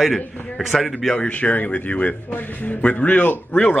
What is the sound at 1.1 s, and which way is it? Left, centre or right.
Speech, left.